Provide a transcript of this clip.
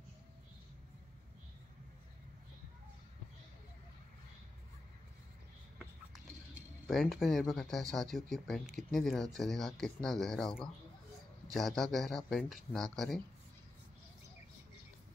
Paint पे निर्भर करता है साथियों कि पेंट कितने दिनों तक चलेगा, कितना गहरा होगा। ज़्यादा गहरा पेंट ना करें।